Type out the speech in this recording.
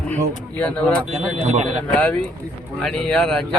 या नवरात्रीच्या निमित्ताने मिळावी आणि या राज्या.